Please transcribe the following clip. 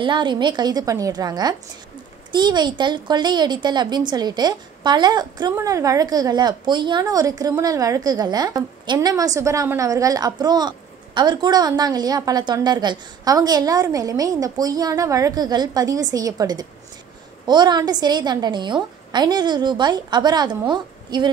எல்லாரையுமே கைது பண்ணிடுறாங்க. தீ வைத்தல், கொள்ளையடித்தல் அப்படின்னு சொல்லிட்டு பல கிரிமினல் வழக்குகளை, பொய்யான ஒரு கிரிமினல் வழக்குகளை என்எம்ஆர் சுப்பராமன் அவர்கள், அப்புறம் அவர் கூட வந்தாங்க இல்லையா பல தொண்டர்கள், அவங்க எல்லார் மேலுமே இந்த பொய்யான வழக்குகள் பதிவு செய்யப்படுது. ஓராண்டு சிறை தண்டனையும் 500 ரூபாய் அபராதமும் இவர்.